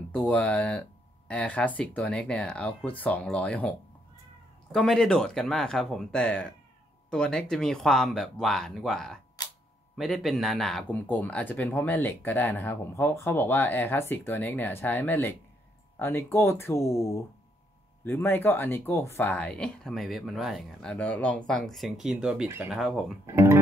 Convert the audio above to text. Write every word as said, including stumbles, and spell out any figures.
ตัว Air Classic ตัว Next เนี่ย output สองร้อยหก ก็ไม่ได้โดดกันมากครับผมแต่ ตัว Next จะมีความแบบหวานกว่า ไม่ได้เป็นหนาๆกลมๆ อาจจะเป็นเพราะแม่เหล็กก็ได้นะครับผมเขาเขาบอกว่า Air Classic ตัว Next เนี่ยใช้แม่เหล็ก Alnico สอง หรือไม่ก็ Alnico ไฟว์ เอ๊ะทำไมเว็บมันว่าอย่างนั้นอ่ะเราลองฟังเสียง clean ตัว bridge ก่อนนะครับผม